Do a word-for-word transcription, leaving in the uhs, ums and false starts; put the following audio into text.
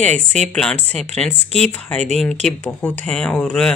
ऐसे प्लांट्स हैं फ्रेंड्स की फ़ायदे इनके बहुत हैं और।